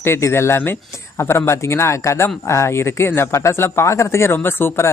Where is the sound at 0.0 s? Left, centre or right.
Left.